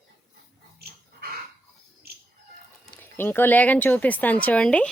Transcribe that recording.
ఇంకో లేగని చూపిస్తాను చూడండి.